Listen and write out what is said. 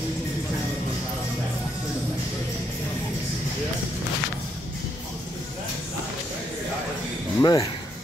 Man.